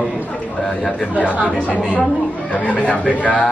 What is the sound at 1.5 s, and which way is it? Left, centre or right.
A man's voice, left.